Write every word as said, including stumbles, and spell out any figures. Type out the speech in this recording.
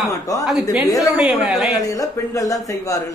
மாட்டோம். அது இந்த பெண்களுடைய வேலை. வேலையில பெண்கள் தான் செய்வார்கள்.